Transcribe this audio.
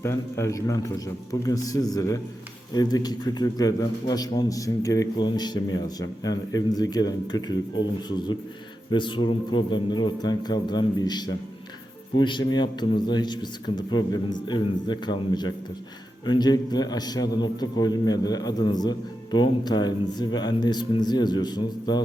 Ben Ercüment Hoca. Bugün sizlere evdeki kötülüklerden ulaşmanız için gerekli olan işlemi yazacağım. Yani evinize gelen kötülük, olumsuzluk ve sorun problemleri ortadan kaldıran bir işlem. Bu işlemi yaptığımızda hiçbir sıkıntı probleminiz evinizde kalmayacaktır. Öncelikle aşağıda nokta koyduğum yerlere adınızı, doğum tarihinizi ve anne isminizi yazıyorsunuz. Daha